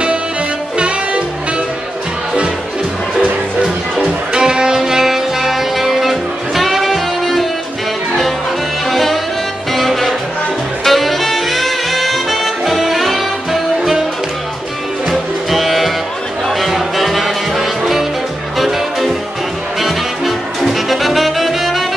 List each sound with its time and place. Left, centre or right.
0.7 s music: right
4.3 s music: centre
8.8 s music: centre
15.0 s music: centre